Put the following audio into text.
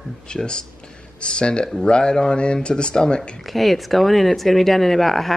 Just send it right on into the stomach. Okay, it's going in. It's going to be done in about a half.